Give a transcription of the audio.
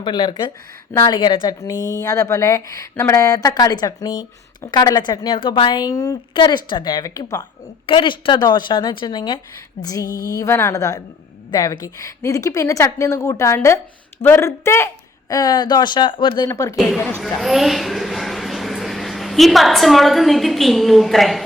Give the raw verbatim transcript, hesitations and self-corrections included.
പിള്ളേർക്ക് നാളികേര ചട്നി, അതേപോലെ നമ്മുടെ തക്കാളി ചട്നി, കടല ചട്നി, അതൊക്കെ ഭയങ്കര ഇഷ്ടമാണ്. ദേവയ്ക്ക് ഭയങ്കര ഇഷ്ടമാണ് ദോശ എന്ന് വെച്ചിട്ടുണ്ടെങ്കിൽ ജീവനാണ് ദേവയ്ക്ക്. നിധിക്ക് പിന്നെ ചട്നി ഒന്നും കൂട്ടാണ്ട് വെറുതെ ദോശ വെറുതെ ഇങ്ങനെ പെറുക്കി കഴിക്കാൻ ഇഷ്ടമാണ്. ഈ പച്ചമുളക് നിധി തിന്നൂത്രേ.